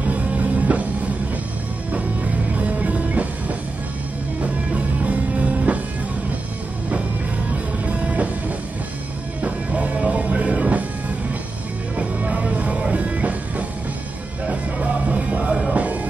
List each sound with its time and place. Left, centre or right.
0.0 s music: right
1.9 s music: right
5.0 s music: right
7.8 s music: right
12.0 s music: right